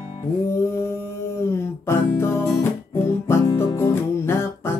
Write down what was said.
Un pato con una pata.